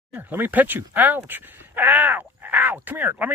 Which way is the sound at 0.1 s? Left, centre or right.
Centre.